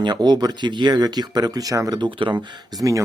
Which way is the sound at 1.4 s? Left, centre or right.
Right.